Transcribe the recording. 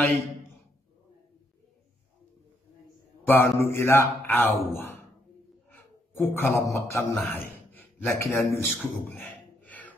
Baanu ilaa caawa ku kala maqannahay, laakiin aanu isku ognahay.